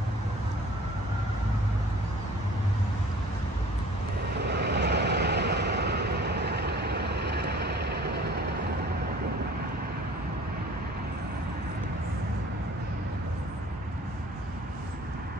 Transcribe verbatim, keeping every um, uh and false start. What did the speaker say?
(no speech)